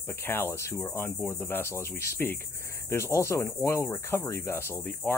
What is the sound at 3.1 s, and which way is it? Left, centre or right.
Cricket, left.